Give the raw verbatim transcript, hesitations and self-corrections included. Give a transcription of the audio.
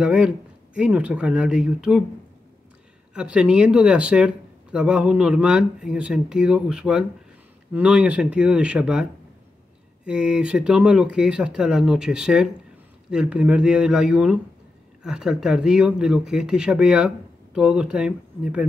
Ver en nuestro canal de YouTube, absteniendo de hacer trabajo normal en el sentido usual, no en el sentido de Shabbat. Eh, se toma lo que es hasta el anochecer del primer día del ayuno, hasta el tardío de lo que es Tisha B'Av, todo está en,